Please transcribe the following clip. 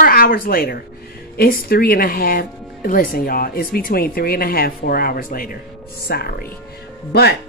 Hours later. It's 3.5. Listen, y'all, it's between 3.5, 4 hours later. Sorry. But